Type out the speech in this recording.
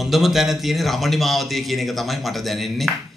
හොඳම තැන තියෙන රමණි මාවතේ කියන එක තමයි මට දැනෙන්නේ.